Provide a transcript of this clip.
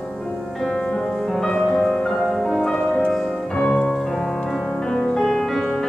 (no speech)